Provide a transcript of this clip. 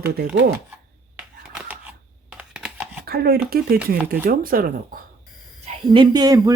되고 칼로 이렇게 대충 이렇게 좀 썰어 놓고, 자, 이 냄비에 물.